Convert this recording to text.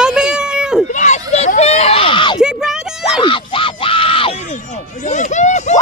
Keep running!